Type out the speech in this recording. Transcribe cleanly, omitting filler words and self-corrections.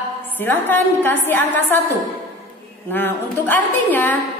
Silahkan dikasih angka 1. Nah, untuk artinya.